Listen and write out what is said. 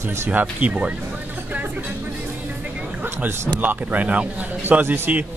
You have keyboard. I'll just unlock it right now. So as you see,